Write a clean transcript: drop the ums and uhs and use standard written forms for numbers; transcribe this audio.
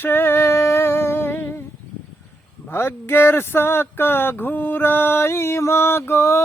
ভাগ্যের চাকা ঘুরাই মাগো।